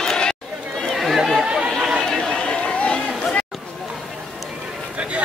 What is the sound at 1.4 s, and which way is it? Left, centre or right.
Chatter, centre.